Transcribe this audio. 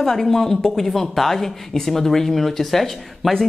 Levaria um pouco de vantagem em cima do Redmi Note 7, mas em